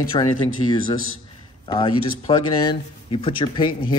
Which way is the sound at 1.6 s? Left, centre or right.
Centre.